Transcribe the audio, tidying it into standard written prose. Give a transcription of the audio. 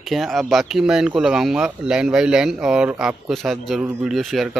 हैं। अब बाकी मैं इनको लगाऊंगा line by line और आपके साथ ज़रूर वीडियो शेयर कर।